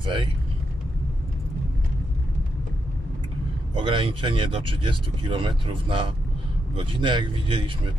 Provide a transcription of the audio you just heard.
Ograniczenie do 30 km na godzinę, jak widzieliśmy.